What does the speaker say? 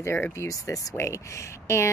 They're abused this way. And